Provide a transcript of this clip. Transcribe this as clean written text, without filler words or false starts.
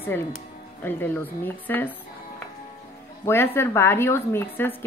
El de los mixes. Voy a hacer varios mixes.